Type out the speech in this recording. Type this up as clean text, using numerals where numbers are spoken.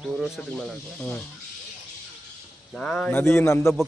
100 வருஷத்துக்கு மேலே இருக்கும். நான் நதியின் அந்த.